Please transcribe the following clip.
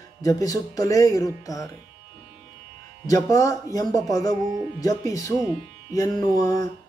ಜಪಿಸುತ್ತಲೇ ಇರುತ್ತಾರೆ. ಜಪ ಎಂಬ ಪದವು ಜಪಿಸು ಎನ್ನುವ